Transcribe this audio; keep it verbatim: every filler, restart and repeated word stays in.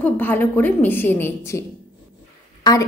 খুব ভালো করে মিশিয়ে নিচ্ছি। আর